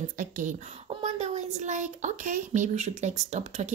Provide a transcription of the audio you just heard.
Again. uMonde was like, okay, maybe we should like stop talking.